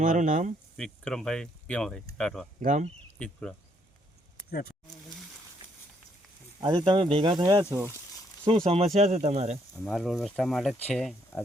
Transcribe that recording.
તમારું નામ? વિક્રમભાઈ ગેમાભાઈ રાઠવા. ગામ? જીતપુરા. આજે તમે ભેગા થયા છો, શું સમસ્યા છે તમારે? અમારા રોડ રસ્તા માટે જ છે. આ.